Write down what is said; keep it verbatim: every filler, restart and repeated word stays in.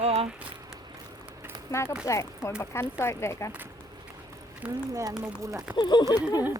มากับเอื่อยโหยบักทันซอยเอื่อยกัน อืมแลนมาบุละ